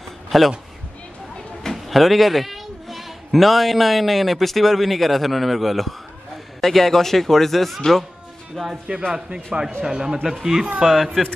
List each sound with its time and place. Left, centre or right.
0.3 s speech: centre
1.7 s speech: centre
8.6 s speech: left
9.1 s a man's voice: right
10.2 s speech: centre
10.8 s speech: centre